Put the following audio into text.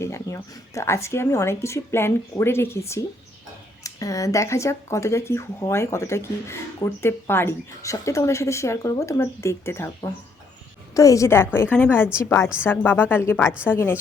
জানিও। তো আজকে আমি অনেক কিছু প্ল্যান করে রেখেছি, দেখা যাক কতটা কি হয়, কতটা কি করতে পারি, সবটাই তোমাদের সাথে শেয়ার করবো, তোমরা দেখতে থাকো। তো এই যে দেখো, এখানে ভাজছি পাট শাক। বাবা কালকে পাট শাক এনেছিল।